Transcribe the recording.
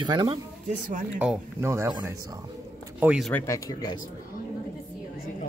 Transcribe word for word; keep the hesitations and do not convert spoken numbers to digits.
You find him, Mom? This one. Oh, no, that one I saw. Oh, he's right back here, guys.